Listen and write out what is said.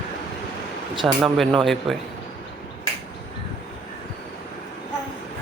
ഛന്നം ഭിന്നമായിപ്പോയി.